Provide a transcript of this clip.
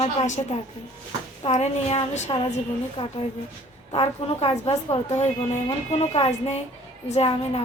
আমার পাশে থাকে, তারে নিয়ে আমি সারা জীবনে কাটাইব। তার কোনো কাজ বাজ করতে হইব না, এমন কোনো কাজ নেই যে আমি না।